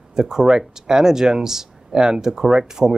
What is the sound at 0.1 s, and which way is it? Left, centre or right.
Speech, right.